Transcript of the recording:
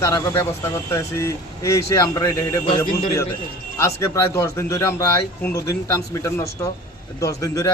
তারা ব্যবস্থা করতে আছি, এই সে আমরা এটা এটা বইয়া বুঝ দিয়ে দেয়। আজকে প্রায় 10 দিন ধরে আমরা আই, 15 দিন ট্রান্সমিটার নষ্ট, 10 দিন ধরে।